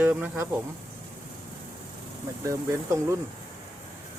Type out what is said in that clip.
ดิมนะครับผม แม็กเดิมเบนซ์ตรงรุ่น